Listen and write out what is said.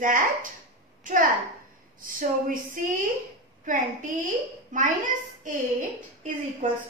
At 12. So we see 20 minus 8 is equals